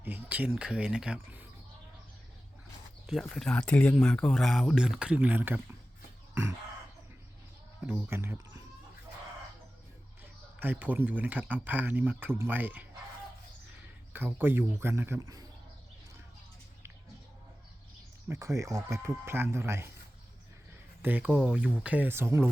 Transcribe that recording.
อีกเช่นเคยนะครับ ระยะเวลาที่เลี้ยงมาก็ราวเดือนครึ่งแล้วนะครับ มาดูกันครับ ไอ้พ้นอยู่นะครับ เอาผ้านี้มาคลุมไว้ เขาก็อยู่กันนะครับ ไม่ค่อยออกไปพลุกพล่านเท่าไหร่ แต่ก็อยู่แค่2 โล